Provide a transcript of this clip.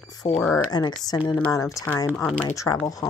For an extended amount of time on my travel home.